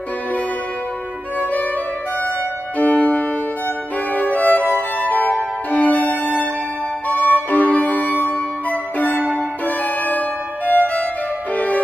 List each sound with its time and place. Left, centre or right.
1.4 s music: left
2.8 s music: left
4.1 s violin: left
4.9 s music: left
9.7 s violin: left
11.5 s music: left